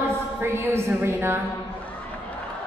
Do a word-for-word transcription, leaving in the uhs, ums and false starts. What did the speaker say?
Is for you, Zarina.